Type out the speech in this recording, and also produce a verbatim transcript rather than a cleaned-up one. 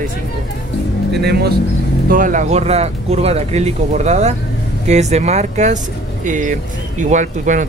Tenemos toda la gorra curva de acrílico bordada, que es de marcas. Eh, igual, pues bueno,